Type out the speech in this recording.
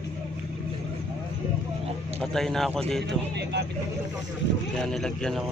Patay na ako dito. Kaya nilagyan ako.